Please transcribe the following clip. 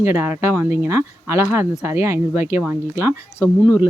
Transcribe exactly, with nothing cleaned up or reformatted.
நீங்கள் டேரெக்டாக வந்தீங்கன்னா அழகாக அந்த சாரியை ஐநூறுரூபாய்க்கே வாங்கிக்கலாம். ஸோ முந்நூறுல.